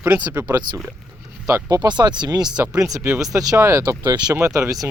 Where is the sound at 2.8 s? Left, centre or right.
Right.